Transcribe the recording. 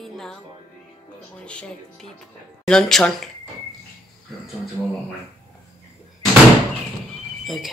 Now, I want to show the people. Lunch on. Okay.